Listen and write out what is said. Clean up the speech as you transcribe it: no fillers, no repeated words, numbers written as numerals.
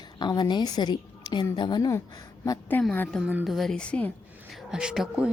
ಅವನೇ ಸರಿ ಎಂದವನು ಮತ್ತೆ ಮಾತು ಮುಂದುವರಿಸಿ, ಅಷ್ಟಕ್ಕೂ.